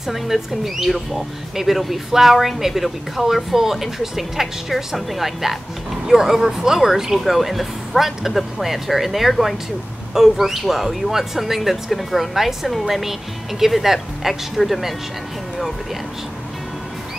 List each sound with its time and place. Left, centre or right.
0.0 s speech: centre
9.3 s speech: centre
10.1 s speech: centre